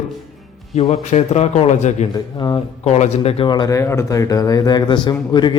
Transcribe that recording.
യുവക്ഷേത്ര കോളേജൊക്കെ ഉണ്ട്. ആ കോളേജിന്റെ ഒക്കെ വളരെ അടുത്തായിട്ട്, അതായത് ഏകദേശം 1